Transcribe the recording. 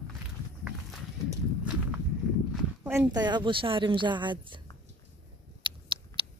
وانت يا أبو شعر مجعد.